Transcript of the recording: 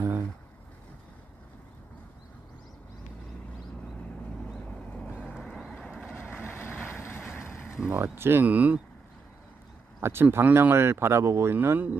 멋진 아침 방명을 바라보고 있는